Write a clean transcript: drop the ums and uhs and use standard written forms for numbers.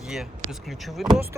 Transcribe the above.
Є безключовий доступ.